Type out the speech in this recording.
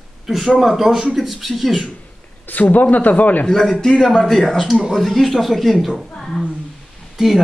Του σώματός σου και της ψυχής σου. Свободната воля. Δηλαδή, τι είναι αμαρτία; Ας πούμε, οδηγείς το αυτοκίνητο. Τι είναι